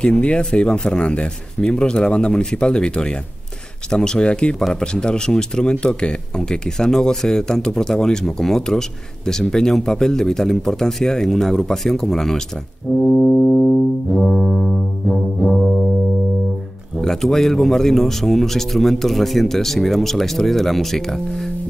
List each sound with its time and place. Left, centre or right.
0.2 s speech: centre
13.0 s music: centre
17.0 s speech: centre